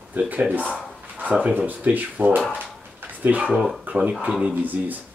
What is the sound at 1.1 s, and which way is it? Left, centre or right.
Speech, right.